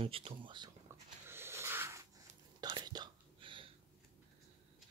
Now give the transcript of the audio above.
内トーマさんか。誰だ。